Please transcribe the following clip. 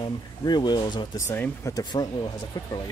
Rear wheel is about the same, but the front wheel has a quick release.